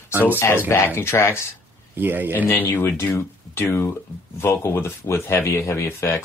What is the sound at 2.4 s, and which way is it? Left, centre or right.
Speech, left.